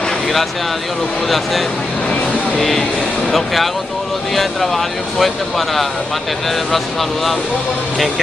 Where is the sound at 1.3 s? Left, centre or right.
Centre.